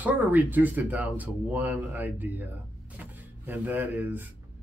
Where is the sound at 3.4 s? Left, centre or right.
Centre.